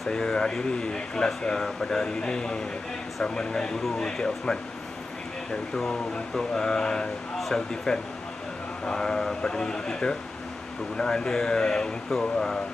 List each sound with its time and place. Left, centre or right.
0.1 s speech: centre
6.3 s speech: centre
7.3 s a sound: centre
8.8 s speech: centre